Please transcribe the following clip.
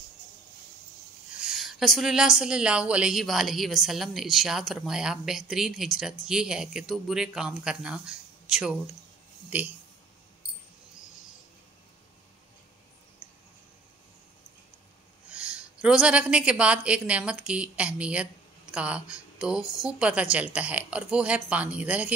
रसूलुल्लाह सल्लल्लाहु अलैहि वसल्लम ने इरशाद फरमाया, बेहतरीन हिजरत ये है कि तू बुरे काम करना छोड़ दे। रोज़ा रखने के बाद एक नेमत की अहमियत का तो खूब पता चलता है और वो है पानी।